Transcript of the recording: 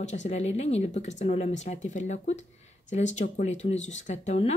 ስለሌለኝ የልብ ቅርጽ ነው ለመስራት የፈለግኩት። ስለዚህ ቸኮሌቱን እዚህ ውስጥ ከተውና።